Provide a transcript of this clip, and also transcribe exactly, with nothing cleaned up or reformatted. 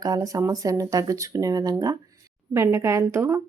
రకాల సమస్యలను తగ్గించుకునే విధంగా బెండకాయలతో.